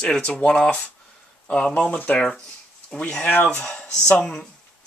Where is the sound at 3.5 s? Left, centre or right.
Left.